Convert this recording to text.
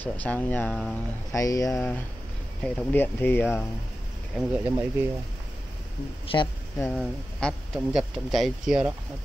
Sửa sang nhà thay hệ thống điện thì em gửi cho mấy cái set át chống giật chống cháy chia đó.